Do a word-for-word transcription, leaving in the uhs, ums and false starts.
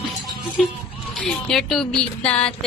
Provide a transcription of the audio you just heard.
You're too big na, ate.